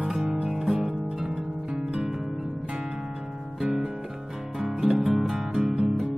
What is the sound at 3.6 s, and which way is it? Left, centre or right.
Music, centre.